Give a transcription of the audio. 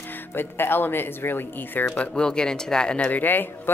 But the element is really ether, but we'll get into that another day.